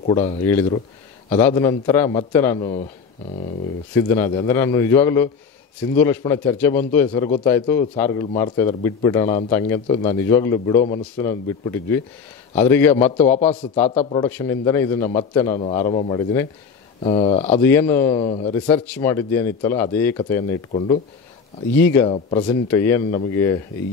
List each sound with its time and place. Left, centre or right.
0.1 s speech: centre
3.9 s speech: centre
13.4 s speech: centre
17.6 s speech: centre
18.7 s speech: centre